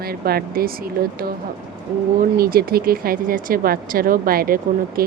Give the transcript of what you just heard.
Birthday ছিল, তো ও নিজে থেকে খাইতে যাচ্ছে, বাচ্চারাও বাইরে কোনো কেক।